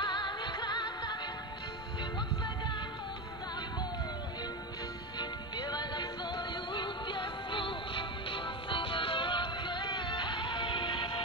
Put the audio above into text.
Je kratak, od svega osta bol. Pjevaj nam svoju pjesmu, sing the rock.